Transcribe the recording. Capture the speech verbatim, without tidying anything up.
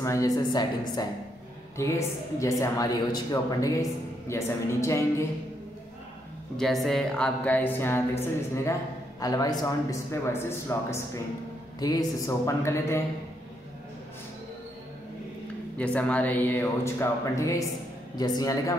हमारे जैसे सेटिंग्स है, ठीक है, जैसे हमारी हो चुकी है ओपन, ठीक है। जैसे हम नीचे आएंगे, जैसे आप गाइस यहाँ देख सकते हैं इसने कहा always on display versus lock screen, ठीक है, इसे ओपन कर लेते हैं। जैसे हमारे ये हो चुका ओपन, ठीक है। जैसे यहाँ लिखा।